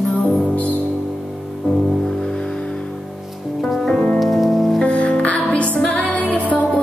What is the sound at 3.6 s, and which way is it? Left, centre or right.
Music, centre.